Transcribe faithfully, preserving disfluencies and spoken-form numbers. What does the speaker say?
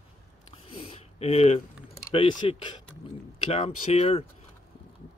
Uh, basic clamps here.